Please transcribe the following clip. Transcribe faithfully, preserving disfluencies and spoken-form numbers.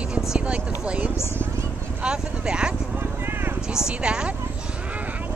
You can see like the flames off of the back. Do you see that?